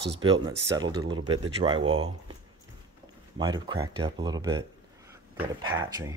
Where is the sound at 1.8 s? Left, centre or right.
Right.